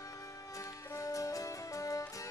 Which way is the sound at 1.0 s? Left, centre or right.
Left.